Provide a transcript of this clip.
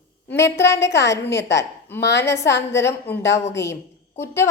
മെത്രാന്റെ കാരുണ്യത്താൽ മാനസാന്തരം ഉണ്ടാവുകയും.